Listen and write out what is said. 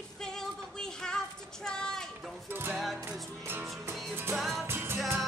Fail, but we have to try. Don't feel bad, 'cause we're usually about to die.